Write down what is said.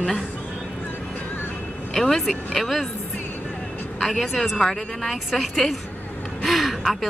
I guess it was harder than I expected. I feel